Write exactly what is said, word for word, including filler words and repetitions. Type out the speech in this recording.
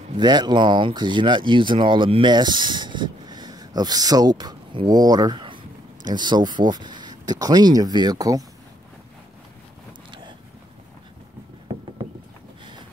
that long 'cause you're not using all the mess of soap, water, and so forth to clean your vehicle.